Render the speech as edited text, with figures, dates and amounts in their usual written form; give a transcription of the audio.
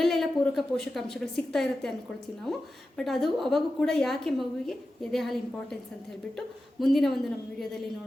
ಅಲ್ಲೆಲ್ಲ ಪೂರಕ ಪೋಷಕಾಂಶಗಳು ಸಿಗ್ತಾ ಇರುತ್ತೆ ಅಂದ್ಕೊಳ್ತೀವಿ ನಾವು. ಬಟ್ ಅದು ಅವಾಗೂ ಕೂಡ ಯಾಕೆ ಮಗುವಿಗೆ ಎದೆ ಹಾಲು ಇಂಪಾರ್ಟೆನ್ಸ್ ಅಂತ ಹೇಳ್ಬಿಟ್ಟು ಮುಂದಿನ ಒಂದು ನಮ್ಮ ವಿಡಿಯೋದಲ್ಲಿ.